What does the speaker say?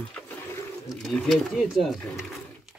Ефетий царна.